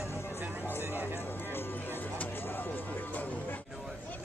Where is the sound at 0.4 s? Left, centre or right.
Right.